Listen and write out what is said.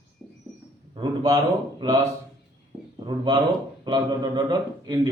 Root 12 plus root 12 plus dot dot dot dot.